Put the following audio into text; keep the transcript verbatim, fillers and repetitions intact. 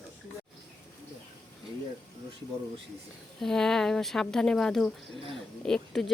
এই রশি, বড় রশি দিছে। হ্যাঁ, এবার সাবধানে বাঁধো একটু।